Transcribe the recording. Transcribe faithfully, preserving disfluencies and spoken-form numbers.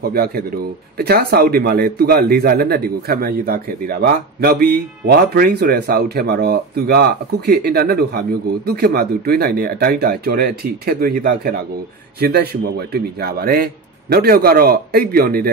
ဖော်ပြခဲ့သလို တခြားစာအုပ်တွေမှာလည်း သူကလေဆာလက်နက်တွေကိုခန့်မှန်းရေးသားခဲ့သေးတာပါ။ နောက်ပြီး War Brain ဆိုတဲ့စာအုပ်ထဲမှာတော့ သူကအခုခေတ်အင်တာနက်လိုဟာမျိုးကို သူ့ခေတ်မှာသူတွေးနိုင်တဲ့အတိုင်းအတာကျော်တဲ့အထိထည့်သွင်းရေးသားခဲ့တာကို ရင်သက်ရှုမောဖွယ်တွေ့မြင်ကြရပါတယ်။ နောက်တစ်ယောက်ကတော့ အိပ်ပျော်နေတဲ့